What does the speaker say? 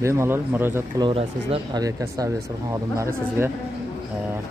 Bemalol murojaat qilaverasizlar. Aviakassa, Aviasurxon xodimlari sizga.